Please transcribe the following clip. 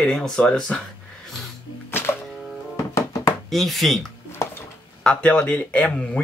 Diferença, olha só. Enfim, a tela dele é muito